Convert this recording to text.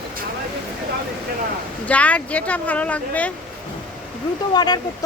যার যেটা ভালো লাগবে দ্রুত অর্ডার করতে।